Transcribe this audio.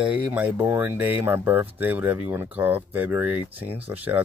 My born day, my birthday, whatever you want to call it, February 18th. So shout out.